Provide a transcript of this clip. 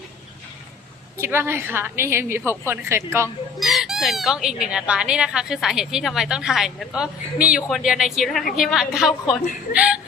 คิดว่าไงคะ นี่มีพบคนเขินกล้อง เขินกล้องอีกหนึ่งอัตรานี่นะคะ คือสาเหตุที่ทำไมต้องถ่าย แล้วก็มีอยู่คนเดียวในคลิปทั้งที่มา9คน